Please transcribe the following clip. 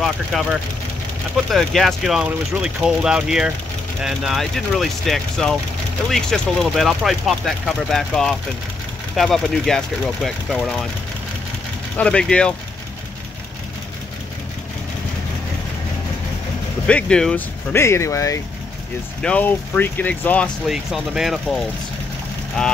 Rocker cover. I put the gasket on when it was really cold out here, and it didn't really stick, so it leaks just a little bit. I'll probably pop that cover back off and fab up a new gasket real quick, throw it on. Not a big deal. The big news, for me anyway, is no freaking exhaust leaks on the manifolds.